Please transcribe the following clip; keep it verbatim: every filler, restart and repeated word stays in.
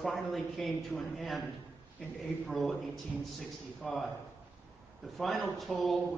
Finally came to an end in April eighteen sixty-five. The final toll